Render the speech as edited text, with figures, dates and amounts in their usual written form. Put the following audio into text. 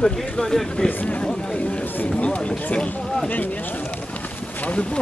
תגיד ואני אגביר.